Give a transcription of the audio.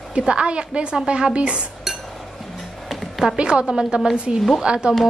Kita ayak deh sampai habis. Tapi kalau teman-teman sibuk atau mau